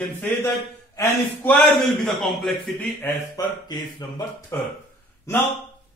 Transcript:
Can say that n square will be the complexity as per case number third. Now,